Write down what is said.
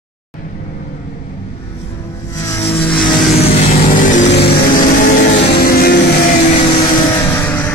(no speech)